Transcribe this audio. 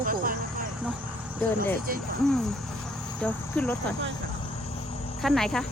โห เนาะเดินเด็กเดี๋ยวขึ้นรถก่อน คันไหนคะ?